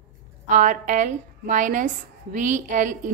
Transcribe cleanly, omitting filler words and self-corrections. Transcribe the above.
RL minus VL.